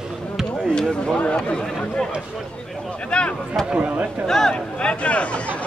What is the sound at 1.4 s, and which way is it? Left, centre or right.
Speech, centre.